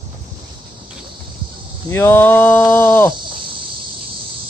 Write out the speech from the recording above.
이야.